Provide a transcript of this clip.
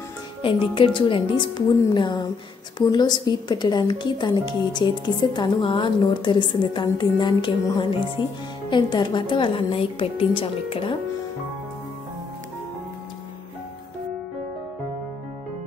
And ఇక్కడ చూడండి, స్పూన్లో sweet పెట్టడానికి తనకి చేతికిస్తే తను ఆ నోరు తెరుస్తుంది, తను తినడానికేమో అనేసి. అండ్ తర్వాత వాళ్ళ అన్నయ్యకి పెట్టించాము ఇక్కడ.